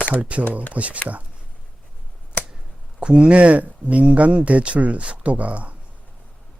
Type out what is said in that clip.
살펴보십시다. 국내 민간 대출 속도가